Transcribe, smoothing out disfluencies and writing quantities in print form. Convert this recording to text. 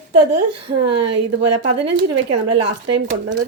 അടുത്തത് ഇതുപോലെ 15 രൂപയ്ക്കാണ് നമ്മൾ ലാസ്റ്റ് ടൈം കൊണ്ടുവന്നത്.